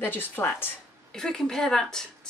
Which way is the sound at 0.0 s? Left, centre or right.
Left.